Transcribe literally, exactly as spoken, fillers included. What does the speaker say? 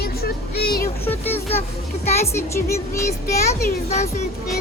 Якщо ти, якщо ти запитаєшся, чи він вміє стояти, він зразу відкриє.